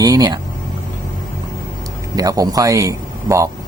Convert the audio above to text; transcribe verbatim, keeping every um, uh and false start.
นี้เนี่ย เดี๋ยวผมค่อยบอก